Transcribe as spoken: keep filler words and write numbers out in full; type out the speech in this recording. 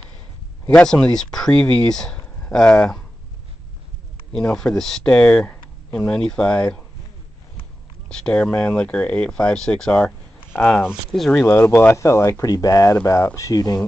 I got some of these Previes, uh, you know, for the Steyr M ninety-five, Steyr Mannlicher eight five six R. Um, these are reloadable. I felt like pretty bad about shooting.